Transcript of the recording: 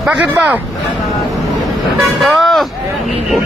Bakit ba? Oo.